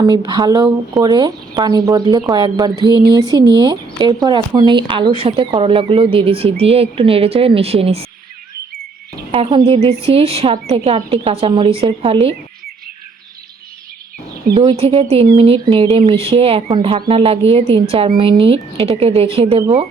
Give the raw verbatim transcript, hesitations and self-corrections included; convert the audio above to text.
আমি ভালো করে পানি বদলে কয়েকবার ধুয়ে নিয়েছি। নিয়ে এরপর এখন এই আলুর সাথে করলাগুলো দিয়ে দিচ্ছি, দিয়ে একটু নেড়ে চেড়ে মিশিয়ে নিচ্ছি। এখন দিয়ে দিচ্ছি সাত থেকে আটটি কাঁচামরিচের ফালি। দুই থেকে তিন মিনিট নেড়ে মিশিয়ে এখন ঢাকনা লাগিয়ে তিন চার মিনিট এটাকে রেখে দেব।